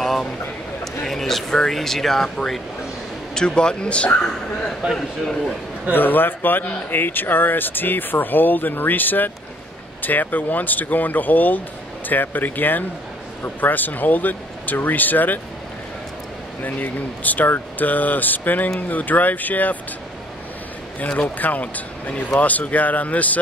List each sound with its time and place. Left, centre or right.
0.0 s a sound: centre
1.0 s speech: centre
3.3 s a man's voice: centre
4.8 s a man's voice: centre
5.9 s speech: left
16.6 s speech: left
21.4 s speech: left